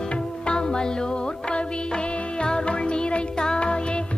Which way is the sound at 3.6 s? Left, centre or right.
Left.